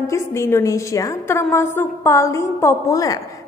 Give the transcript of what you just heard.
Tangkis di Indonesia termasuk paling populer.